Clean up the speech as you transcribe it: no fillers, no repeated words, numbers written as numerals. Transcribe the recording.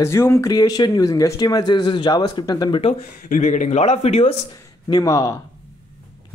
Resume creation using HTML, CSS, JavaScript ಅಂತ ಅಂದ್ಬಿಟ್ಟು will be getting lot of videos. ನಿಮ್ಮ.